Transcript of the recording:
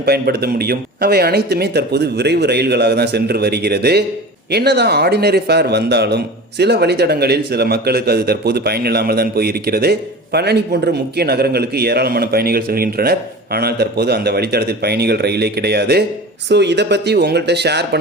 பயன்படுத்த முடியும். அவை அனைத்துமே தற்போது விரைவு ரயில்களாக தான் சென்று வருகிறது. என்னதான் ஆர்டினரி ஃபேர் வந்தாலும் சில வழித்தடங்களில் சில மக்களுக்கு அது தற்போது பயனில்லாமல் தான் போயிருக்கிறது. பழனி போன்ற முக்கிய நகரங்களுக்கு ஏராளமான பயணிகள் செல்கின்றனர். ஆனால் தற்போது அந்த வழித்தடத்தில் பயணிகள் ரயிலே கிடையாது. ஸோ இதை பற்றி உங்கள்கிட்ட ஷேர் பண்ண.